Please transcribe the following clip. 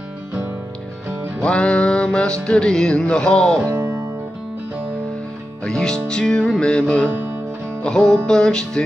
Why am I studying the hall? I used to remember a whole bunch of things.